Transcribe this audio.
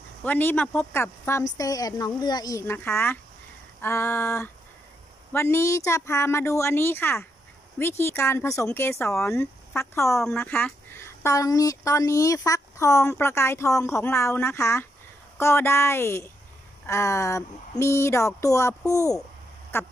วันนี้มาพบกับฟาร์มสเตย์ at หนองเรืออีกนะคะ วันนี้จะพามาดูอันนี้ค่ะ วิธีการผสมเกสรฟักทองนะคะ ตอนนี้ฟักทองประกายทองของเรานะคะ ก็ได้ มีดอกตัวผู้กับ